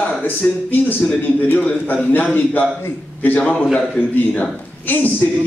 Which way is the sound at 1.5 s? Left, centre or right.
Left.